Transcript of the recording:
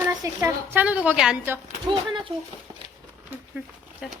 하나씩. 자, 찬우도 거기 앉아. 줘, 하나 줘. 자.